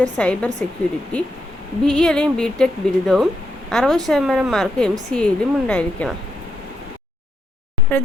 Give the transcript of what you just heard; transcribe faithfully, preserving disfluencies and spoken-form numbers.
Cyber security. B E അല്ലെങ്കിൽ B tech ബിരുദവും അറുപത് ശതമാനം mark M C എയിലും ഉണ്ടായിരിക്കണം.